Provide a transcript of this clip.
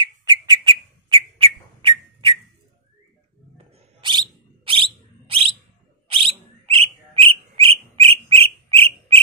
(no speech)